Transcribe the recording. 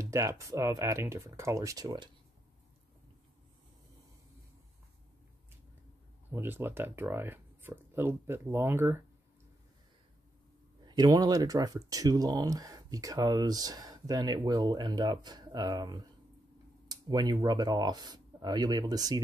Depth of adding different colors to it. We'll just let that dry for a little bit longer. You don't want to let it dry for too long because then it will end up, when you rub it off, you'll be able to see